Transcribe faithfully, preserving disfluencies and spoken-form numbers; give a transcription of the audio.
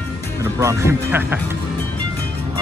And it brought me back.